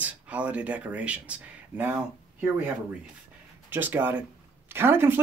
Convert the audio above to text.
Holiday decorations. Now, here we have a wreath. Just got it. Kind of conflicted.